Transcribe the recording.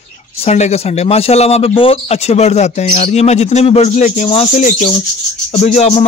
Sunday के Sunday माशाल्लाह वहाँ पे बहुत अच्छे बर्ड्स आते हैं यार। ये मैं जितने भी बर्ड्स लेके वहाँ से लेके आऊँ। अभी जो आप।